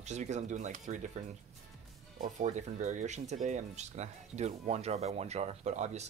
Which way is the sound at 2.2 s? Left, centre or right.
Right.